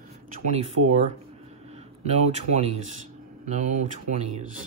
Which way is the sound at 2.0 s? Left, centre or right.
Right.